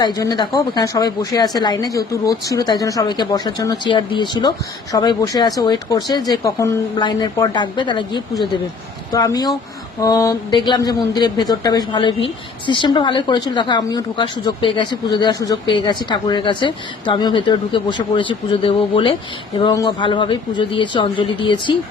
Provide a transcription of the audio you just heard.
তাই জন্য দেখো এখানে সবাই বসে আছে লাইনে, যেহেতু রোদ ছিল তাই জন্য সবাইকে বসার জন্য চেয়ার দিয়েছিল। সবাই বসে আছে, ওয়েট করছে যে কখন লাইনের পর ডাকবে, তারা গিয়ে পুজো দেবে। তো আমিও দেখলাম যে মন্দিরের ভেতরটা বেশ ভালোই ভিড়, সিস্টেমটা ভালোই করেছিল। দেখো আমিও ঢোকার সুযোগ পেয়ে গেছি, পুজো দেওয়ার সুযোগ পেয়ে গেছি ঠাকুরের কাছে। তো আমিও ভেতরে ঢুকে বসে পড়েছি পুজো দেবো বলে, এবং ভালোভাবেই পুজো দিয়েছি, অঞ্জলি দিয়েছি।